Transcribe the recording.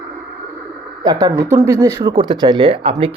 একটা নতুন বিজনেস শুরু করতে চাইলে আপনি।